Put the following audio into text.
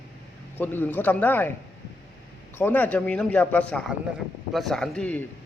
คนอื่นเขาทำได้ เขาน่าจะมีน้ำยาประสานนะครับ ประสานที่